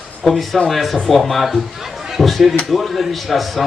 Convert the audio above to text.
Comissão essa formada por servidores da administração.